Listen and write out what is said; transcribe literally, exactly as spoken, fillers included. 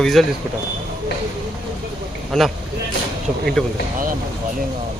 Visual తీసుకుంటాను అన్న, చెప్పు, ఇంటి ముందు.